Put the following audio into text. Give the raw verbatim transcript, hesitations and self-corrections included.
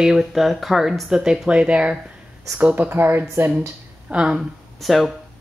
With the cards that they play there, Scopa cards, and um, so.